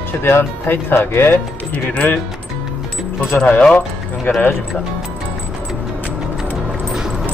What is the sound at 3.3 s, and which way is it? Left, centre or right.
Speech, left.